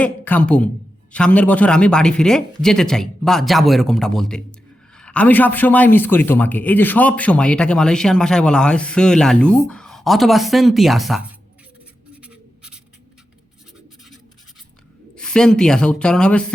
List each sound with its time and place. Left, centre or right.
0.0 s a man's voice: centre
12.1 s writing: centre
15.1 s a woman's voice: centre